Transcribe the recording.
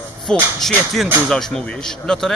Fuq xi qed jintuża u x'mhuwiex.